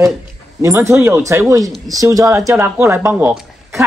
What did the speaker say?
你们村有谁会修车的，叫他过来帮我看。